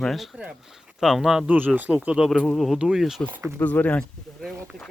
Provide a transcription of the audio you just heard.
Знаєш? Не треба. Та, вона дуже Славко добре годує, що тут без варіантів. Грива така.